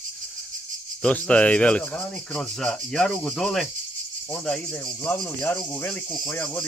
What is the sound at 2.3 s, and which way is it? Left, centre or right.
Speech, centre.